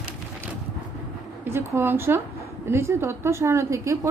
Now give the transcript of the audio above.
এই যে খ অংশ, নিচে তথ্য সারণী থেকে।